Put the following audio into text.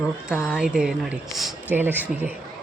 ಹೋಗ್ತಾ ಇದ್ದೇವೆ ನೋಡಿ ಜಯಲಕ್ಷ್ಮಿಗೆ.